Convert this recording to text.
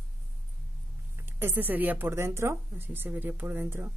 Este sería por dentro, así se vería por dentro.